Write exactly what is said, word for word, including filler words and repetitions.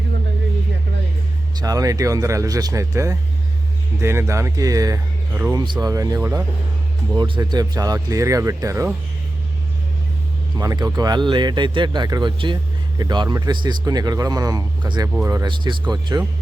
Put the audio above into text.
చాలా నీట్గా ఉంది రైల్వే స్టేషన్ అయితే. దేని దానికి రూమ్స్ అవన్నీ కూడా బోర్డ్స్ అయితే చాలా క్లియర్గా పెట్టారు. మనకి ఒకవేళ లేట్ అయితే అక్కడికి వచ్చి ఈ డార్మెటరీస్ తీసుకుని ఇక్కడ కూడా మనం కాసేపు రెస్ట్ తీసుకోవచ్చు.